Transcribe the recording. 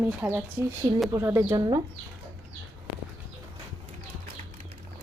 আমি সাজাচ্ছি সিন্নি প্রসাদের জন্য।